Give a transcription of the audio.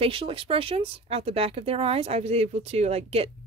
Facial expressions out the back of their eyes. I was able to like get